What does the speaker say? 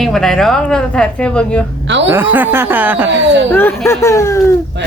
งบ่ได้ดอกเราแต่เคยเบิ่งอยู่ เอ้า